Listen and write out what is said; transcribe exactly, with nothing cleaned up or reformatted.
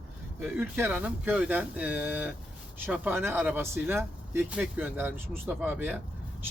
E, Ülker Hanım köyden e, şapane arabasıyla ekmek göndermiş Mustafa abiye.